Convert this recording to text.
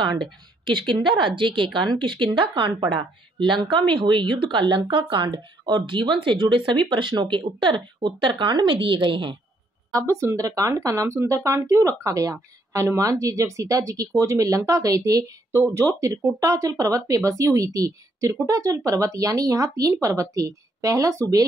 कांड किष्किंधा राज्य के कारण किष्किंधा कांड पड़ा। लंका में हुए युद्ध का लंका कांड और जीवन से जुड़े सभी प्रश्नों के उत्तर उत्तरकांड में दिए गए हैं। अब सुंदरकांड का नाम सुंदरकांड क्यों रखा गया? हनुमान जी जब सीता जी की खोज में लंका गए थे तो जो त्रिकुटाचल पर्वत पे बसी हुई थी, त्रिकुटाचल पर्वत यानी यहाँ तीन पर्वत थे। पहला सुबेल।